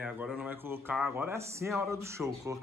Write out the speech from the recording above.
Agora não vai colocar, agora é assim a hora do show. Colocar